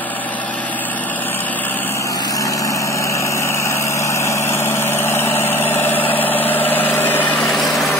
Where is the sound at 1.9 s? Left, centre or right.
Left.